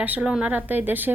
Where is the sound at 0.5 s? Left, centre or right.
Right.